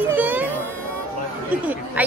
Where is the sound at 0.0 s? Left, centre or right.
Centre.